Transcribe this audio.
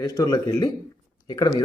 play స్టోర్లోకి వెళ్ళి ఇక్కడ మీరు